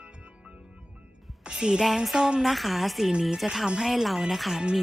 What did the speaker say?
สีแดงส้มนะคะ สีนี้จะทำให้เรานะคะมี